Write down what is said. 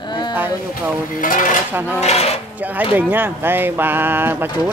Ai có nhu cầu thì mua sang chợ Thái Bình nhá. Đây bà chú.